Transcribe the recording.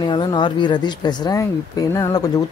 RV Ratheesh பேசுகிறேன். இப்போ என்ன நல்லா கொஞ்சம்.